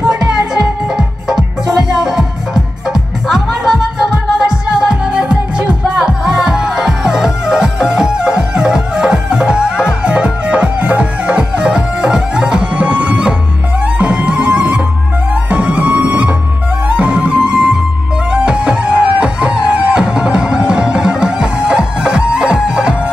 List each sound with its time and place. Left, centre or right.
0.3 s music: centre